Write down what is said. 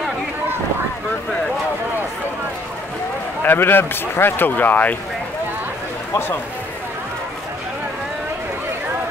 Eminem's pretzel guy. Awesome.